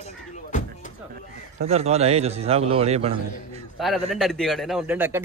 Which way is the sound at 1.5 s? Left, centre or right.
Right.